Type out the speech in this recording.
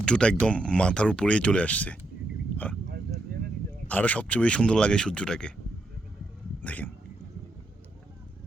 সূর্যটা একদম মাথার উপরেই চলে আসছে। আরো সবচেয়ে বেশি সুন্দর লাগে সূর্যটাকে, দেখেন।